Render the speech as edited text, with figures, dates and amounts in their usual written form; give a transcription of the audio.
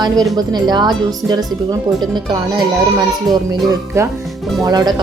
വരുമ്പോഴത്തേന് എല്ലാ ജ്യൂസിന്റെ റെസിപ്പികളും പോയിട്ടൊന്ന് കാണുക. എല്ലാവരും മനസ്സിൽ ഓർമ്മയിൽ വെക്കുക. അപ്പോൾ മോളവിടെ.